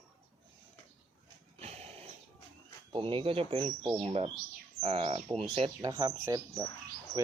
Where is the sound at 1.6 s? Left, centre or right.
Right.